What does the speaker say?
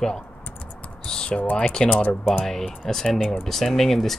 Well. So I can order by ascending or descending. In this